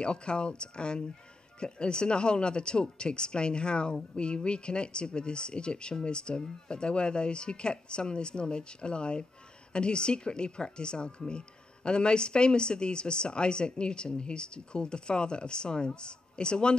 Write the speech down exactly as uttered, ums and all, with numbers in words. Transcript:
Occult, and it's a whole other talk to explain how we reconnected with this Egyptian wisdom, but there were those who kept some of this knowledge alive and who secretly practiced alchemy. And the most famous of these was Sir Isaac Newton, who's called the father of science. It's a wonderful